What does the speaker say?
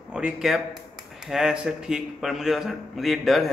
और ये कैप है ऐसे ठीक, पर मुझे ऐसा मतलब ये डर है।